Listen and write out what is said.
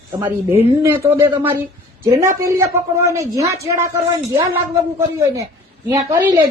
તમારી બેનને ચોદે તમારી, જેના પેલિયા પકડવા હોય ને, જ્યાં છેડા કરવા હોય ને, જ્યાં લાગવગું કરવી હોય ને ત્યાં કરી લેજો.